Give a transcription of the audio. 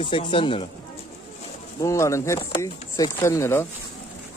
80 lira. Bunların hepsi 80 lira.